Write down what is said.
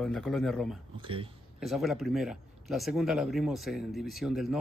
En la colonia Roma. Ok. Esa fue la primera. La segunda la abrimos en División del Norte.